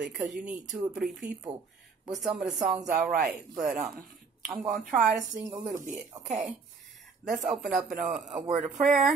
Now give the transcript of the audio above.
Because you need 2 or 3 people with some of the songs I write. But I'm going to try to sing a little bit, okay? Let's open up in a word of prayer.